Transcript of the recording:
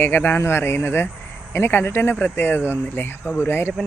പ്രത്യേകത എന്ന് പറയുന്നത് എന്നെ കണ്ടിട്ട് തന്നെ പ്രത്യേകത തോന്നുന്നില്ലേ? അപ്പോൾ ഗുരുവായൂരപ്പൻ.